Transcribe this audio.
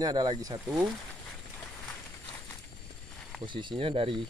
Ini ada lagi satu. Posisinya dari